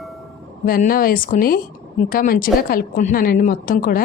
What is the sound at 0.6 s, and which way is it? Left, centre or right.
A woman's voice, left.